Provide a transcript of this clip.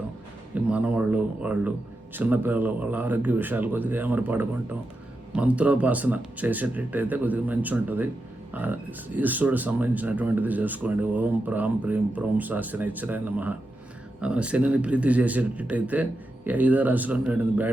ఈ మనవాళ్ళు వాళ్ళు చిన్నపిల్లలు వాళ్ళ ఆరోగ్య విషయాలు కొద్దిగా ఏమరపాటుకుంటాం. మంత్రోపాసన చేసేటట్టయితే కొద్దిగా మంచి ఉంటుంది. ఈశ్వరుడు సంబంధించినటువంటిది చేసుకోండి. ఓం ప్రాం ప్రీం ప్రోం శాస్త్ర నమః. శనిని ప్రీతి చేసేటట్టయితే ఈ ఐదో రాశిలో ఉండేటువంటి బ్యాడ్.